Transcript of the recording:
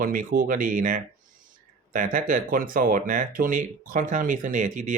คนมีคู่ก็ดีนะ แต่ถ้าเกิดคนโสดนะ ช่วงนี้ค่อนข้างมีเสน่ห์ทีเดียว